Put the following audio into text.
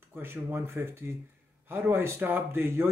Question 150. How do I stop the